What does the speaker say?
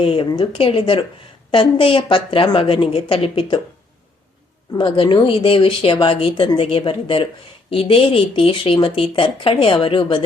ಎಂದು ಕೇಳಿದರು. ತಂದೆಯ ಪತ್ರ ಮಗನಿಗೆ ತಲುಪಿತು. ಮಗನೂ ಇದೇ ವಿಷಯವಾಗಿ ತಂದೆಗೆ ಬರೆದರು. ಇದೇ ರೀತಿ ಶ್ರೀಮತಿ ತರ್ಖಡೆ ಅವರು.